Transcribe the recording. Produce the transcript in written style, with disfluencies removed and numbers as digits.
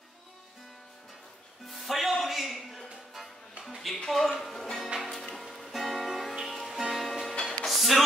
Feia ou bonita, que importa? Ser.